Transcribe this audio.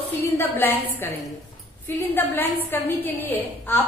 Fill in the blanks करेंगे। Fill in the blanks करने के लिए आप